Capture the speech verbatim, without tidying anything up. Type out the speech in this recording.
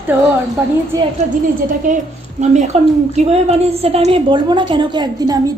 তো বানিয়েছি একটা জিনিস যেটাকে আমি এখন কীভাবে বানিয়েছি সেটা আমি বলবো না, কেন কি একদিন আমি।